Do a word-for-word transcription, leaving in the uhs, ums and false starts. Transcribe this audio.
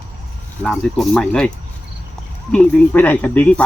ลามใส่ต้นไม้เลย มึงดึงไปได้ก็ดึงไป